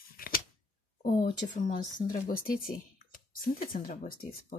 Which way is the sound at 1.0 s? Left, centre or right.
Left.